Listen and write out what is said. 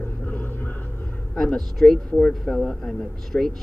For me. I'm a straightforward fella. I'm a straight.